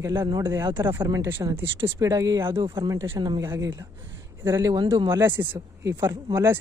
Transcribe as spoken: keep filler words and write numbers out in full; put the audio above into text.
ಎಲ್ಲ ನೋಡಿದೆ ಯಾವ ಥರ ಫರ್ಮೆಂಟೇಷನ್ ಅಂತ. ಇಷ್ಟು ಸ್ಪೀಡಾಗಿ ಯಾವುದೂ ಫರ್ಮೆಂಟೇಷನ್ ನಮಗೆ ಆಗಿಲ್ಲ. ಇದರಲ್ಲಿ ಒಂದು ಮೊಲಾಸಿಸ್ಸು, ಈ ಫರ್ ಮೊಲಾಸಿಸ್.